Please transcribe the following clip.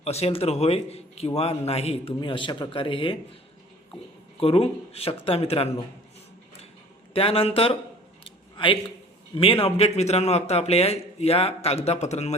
असेल तर होय किंवा नाही. तुम्ही अशा प्रकारे हे करू शकता मित्रांनो. त्यानंतर एक मेन अपडेट मित्रांनो, आता आपल्या या कागदपत्रांमध्ये.